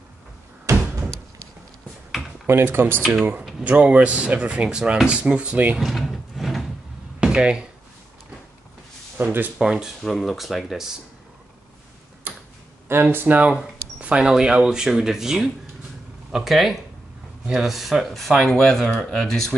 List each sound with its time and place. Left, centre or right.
0.7 s door: right
2.4 s speech: right
3.6 s speech: right
5.8 s a sound: centre
7.2 s a sound: centre
9.2 s speech: right
9.6 s speech: centre
10.0 s speech: centre
12.8 s speech: right
13.9 s speech: centre